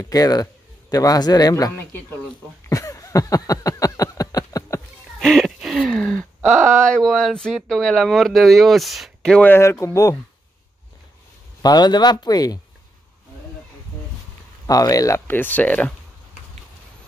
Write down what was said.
Queda. Te vas a hacer hembra. Yo me quito los dos. Ay, Juancito, en el amor de Dios. ¿Qué voy a hacer con vos? ¿Para dónde vas, pues? A ver la pecera. A ver la pecera.